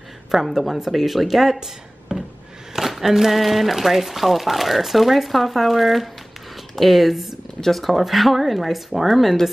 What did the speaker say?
from the ones that I usually get. And then rice cauliflower. So rice cauliflower is just cauliflower in rice form, and this